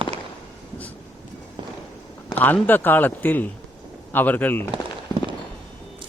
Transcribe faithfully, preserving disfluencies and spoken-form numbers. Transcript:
அந்த காலத்தில் அவர்கள்.